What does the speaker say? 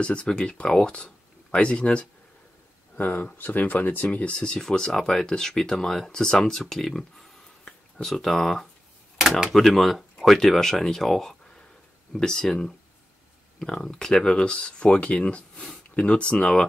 Das jetzt wirklich braucht, weiß ich nicht. Ist auf jeden Fall eine ziemliche Sisyphus-Arbeit, das später mal zusammenzukleben. Also da, ja, würde man heute wahrscheinlich auch ein bisschen, ja, ein cleveres Vorgehen benutzen, aber.